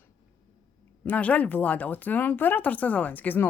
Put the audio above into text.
На жаль, влада. От імператор — це Зеленський знову.